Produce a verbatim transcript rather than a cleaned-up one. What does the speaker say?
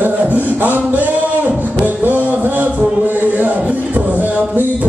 I know that God has a way to have me.